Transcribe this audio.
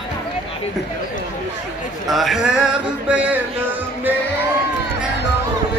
I have a band of men and only.